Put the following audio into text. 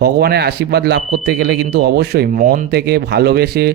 ভগবানের আশীর্বাদ লাভ করতে গেলে কিন্তু অবশ্যই মন থেকে ভালোবেসে।